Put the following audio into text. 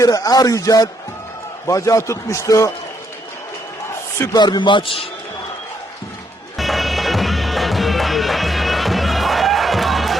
Eryücel bacağı tutmuştu. Süper bir maç.